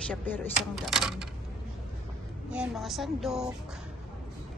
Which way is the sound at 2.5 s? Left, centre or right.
Centre.